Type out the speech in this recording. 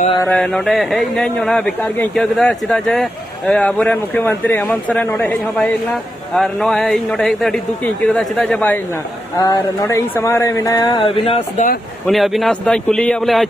और नोडे हेज नई ओना बेकार गे इकव केदा चेदा जे आबोरेन मुख्यमंत्री हेमंत सोरेन नोडे हेज हो बाय हेज लेना। और नोआ इन नोडे हेज ᱟᱹᱰᱤ ᱫᱩᱠ ᱤᱧ ᱟᱹᱭᱠᱟᱹᱣ ᱠᱮᱫᱟ ᱪᱮᱫᱟᱜ ᱡᱮ ᱵᱟᱭ ᱦᱮᱡ ᱞᱮᱱᱟ। ᱟᱨ ᱱᱚᱰᱮ ᱤᱧ ᱥᱟᱢᱟᱝ ᱨᱮ ᱢᱮᱱᱟᱭᱟ ᱚᱵᱤᱱᱟᱥ ᱫᱟ, ᱩᱱᱤ ᱚᱵᱤᱱᱟᱥ ᱫᱟᱧ ᱠᱩᱞᱤᱭᱮᱭᱟ ᱵᱚᱞᱮ।